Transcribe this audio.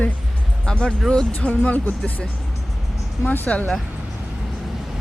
আবার রোদ ঝলমল করতেছে, মাশাআল্লাহ।